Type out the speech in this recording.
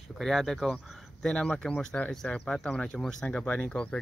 شکریا ادا کوو. دې نه مخکې موږ ته هېڅ پته هم نه چې موږ څنګه بالینګ کوو.